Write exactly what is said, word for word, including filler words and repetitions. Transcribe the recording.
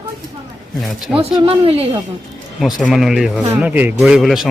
আচ্ছা। মুসলমান হইলেই হবে। মুসলমান হলেই হবে নাকি? গরিব হলে।